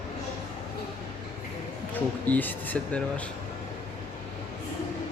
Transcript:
Çok iyi city setleri var.